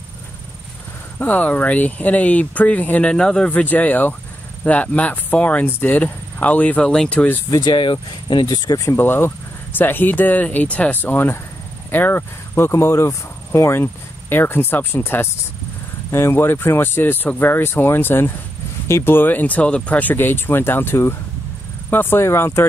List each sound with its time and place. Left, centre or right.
1.2 s speech: left
3.1 s speech: centre
3.4 s speech: left
6.8 s speech: centre
8.9 s speech: left